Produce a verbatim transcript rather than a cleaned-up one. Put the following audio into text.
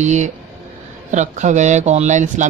लिए रखा गया एक ऑनलाइन इस्लामिक।